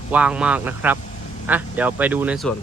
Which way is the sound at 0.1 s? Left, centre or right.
Centre.